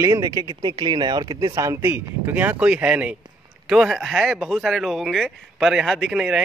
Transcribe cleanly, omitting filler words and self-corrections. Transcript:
Clean देखिए कितनी clean है और कितनी शांति, क्योंकि यहाँ कोई है नहीं। क्यों है, बहुत सारे लोग होंगे पर यहाँ दिख नहीं रहे।